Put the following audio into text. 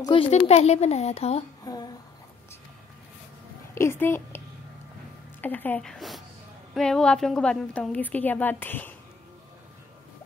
कुछ दिन पहले बनाया था। हाँ। इसने, अच्छा खैर, मैं वो आप लोगों को बाद में बताऊंगी इसकी क्या बात थी।